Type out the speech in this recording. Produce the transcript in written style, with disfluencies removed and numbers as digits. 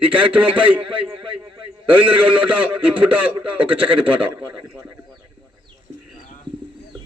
ఈ కార్యక్రమంపై రవీంద్ర గౌడ్ నోట ఈ పూట ఒక చక్కటి పాట.